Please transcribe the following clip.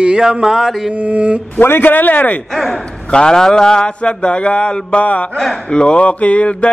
Iyo maalin. Wali kale la eray qalalaasa dagaalba loo qiilda.